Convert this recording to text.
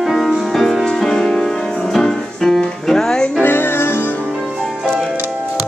Right now.